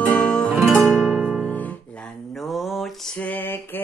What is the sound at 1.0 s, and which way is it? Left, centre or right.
Music, centre.